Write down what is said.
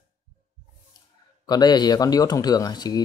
Còn đây là chỉ là con diode thông thường, chỉ.